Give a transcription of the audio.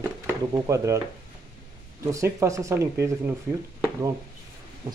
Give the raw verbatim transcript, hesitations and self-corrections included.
do Gol Quadrado. Então eu sempre faço essa limpeza aqui no filtro, dou uma, uma